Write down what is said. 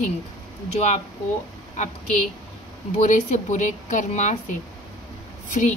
Thing जो आपको आपके बुरे से बुरे कर्मा से फ्री।